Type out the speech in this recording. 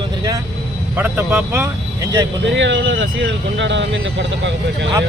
வந்திருக்கேன். படத்தை பார்ப்போம், என்ஜாய் பண்ணுவோம். பெரிய அளவில் ரசிகர்கள் கொண்டாடாம இந்த படத்தை பார்க்க போயிருக்காங்க.